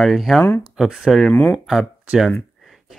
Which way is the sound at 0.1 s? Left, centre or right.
Centre.